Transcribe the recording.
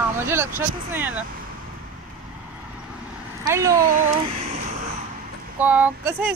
माझ्या लक्षातच नाही आलं. हॅलो कॉक, कसं आहे?